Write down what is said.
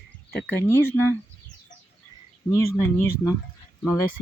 Така ніжна, ніжна, ніжна, малесенька.